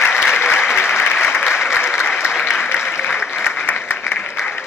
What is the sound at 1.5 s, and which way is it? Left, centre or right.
Applause, centre.